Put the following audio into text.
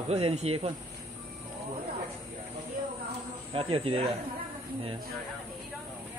阁先是的款，啊，钓一个啦，嘿。